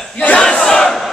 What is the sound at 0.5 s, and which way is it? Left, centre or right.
Battle cry, centre.